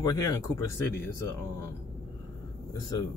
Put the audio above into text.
We're here in Cooper City. It's a